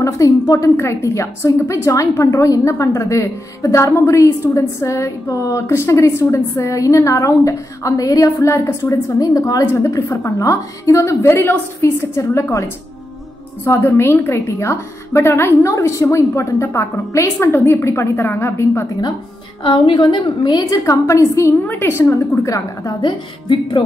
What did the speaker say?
One of the important criteria. So இங்கே போய் join பண்ணுறோம், என்ன பண்ணுறது? இப்போ தருமபுரி ஸ்டூடெண்ட்ஸு, இப்போ Krishnagiri students, in and around அந்த ஏரியா ஃபுல்லாக இருக்க ஸ்டூடெண்ட்ஸ் வந்து இந்த காலேஜ் வந்து ப்ரிஃபர் பண்ணலாம். இது வந்து very low fees structure உள்ள காலேஜ். ஸோ அது ஒரு main criteria. But ஆனால் இன்னொரு விஷயமும் இம்பார்ட்டண்ட்டாக பார்க்கணும். பிளேஸ்மெண்ட் வந்து எப்படி பண்ணி தராங்க அப்படின்னு பார்த்தீங்கன்னா, உங்களுக்கு வந்து மேஜர் கம்பெனிஸ்க்கு இன்விடேஷன் வந்து கொடுக்குறாங்க. அதாவது விப்ரோ.